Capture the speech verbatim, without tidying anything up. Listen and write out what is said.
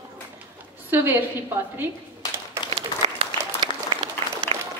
Szövérfi Patrik.